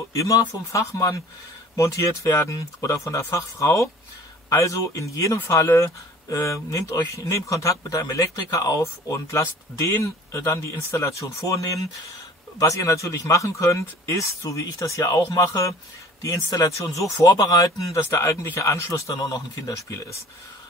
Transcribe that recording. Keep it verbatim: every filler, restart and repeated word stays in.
Immer vom Fachmann montiert werden oder von der Fachfrau. Also in jedem Falle äh, nehmt euch, nehmt Kontakt mit einem Elektriker auf und lasst den äh, dann die Installation vornehmen. Was ihr natürlich machen könnt, ist, so wie ich das hier auch mache, die Installation so vorbereiten, dass der eigentliche Anschluss dann nur noch ein Kinderspiel ist.